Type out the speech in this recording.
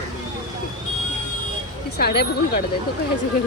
ती साड्या बघून काढते, तू काय असं?